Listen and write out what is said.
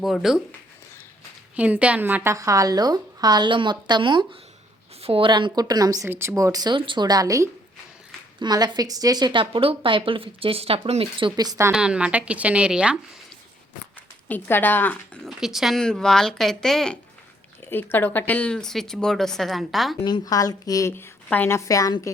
Board ఇంతే అనమాట. హాల్లో మొత్తము 4 అనుకుంటున్నాం స్విచ్ బోర్డ్స్, చూడాలి. మళ్ళీ ఫిక్స్ చేసేటప్పుడు, పైపులు ఫిక్స్ చేసేటప్పుడు మీకు చూపిస్తాను అనమాట. కిచెన్ ఏరియా ఇక్కడ కిచెన్ వాల్కి అయితే ఇక్కడ ఒకటి స్విచ్ బోర్డ్ వస్తుందంట. డైనింగ్ హాల్కి పైన ఫ్యాన్కి.